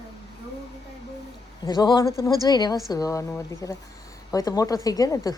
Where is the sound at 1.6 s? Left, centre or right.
Centre.